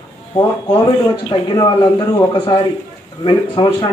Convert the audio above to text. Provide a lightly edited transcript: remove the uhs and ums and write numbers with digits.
Covid వచ్చి తగ్గిన వాళ్ళందరూ ఒకసారి సంవత్సరానికి.